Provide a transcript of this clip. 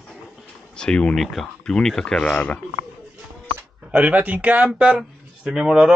Sei unica, più unica che rara. Arrivati in camper, sistemiamo la roba.